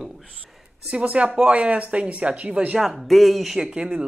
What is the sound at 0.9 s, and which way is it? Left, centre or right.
Speech, right.